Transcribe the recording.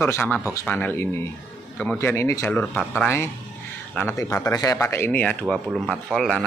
Sama box panel ini. Kemudian ini jalur baterai. Nah, nanti baterai saya pakai ini ya, 24 volt. Lah.